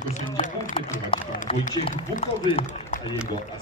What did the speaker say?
Sędzia główny prowadzi pan Wojciech Bukowy, a jego